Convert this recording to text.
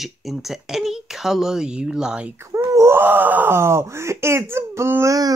Into any color you like. Whoa! It's blue!